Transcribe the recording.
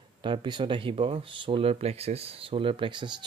তাৰপিছত আহিব solar Plexus. Solar Plexus.